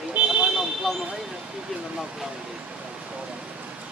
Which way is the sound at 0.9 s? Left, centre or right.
Centre.